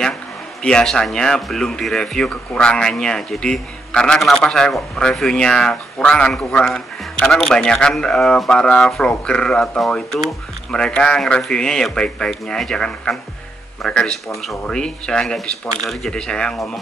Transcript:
Yang biasanya belum direview kekurangannya. Jadi karena kenapa saya kok reviewnya kekurangan-kekurangan, karena kebanyakan para vlogger atau itu mereka nge-reviewnya ya baik-baiknya aja kan mereka disponsori, saya nggak disponsori, jadi saya ngomong.